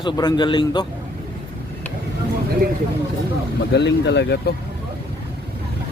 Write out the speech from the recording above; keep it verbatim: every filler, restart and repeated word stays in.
Sobrang galing to. Magaling talaga to.